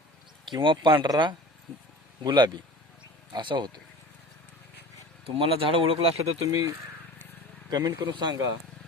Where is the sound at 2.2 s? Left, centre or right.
Right.